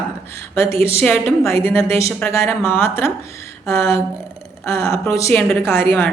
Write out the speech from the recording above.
അപ്പോൾ തീർച്ചയായിട്ടും വൈദ്യനിർദ്ദേശപ്രകാരം മാത്രം അപ്രോച്ച് ചെയ്യേണ്ട ഒരു കാര്യമാണ്.